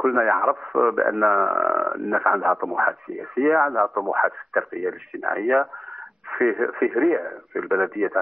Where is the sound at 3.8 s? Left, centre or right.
Centre.